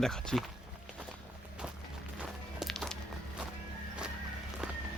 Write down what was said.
দেখাচ্ছি।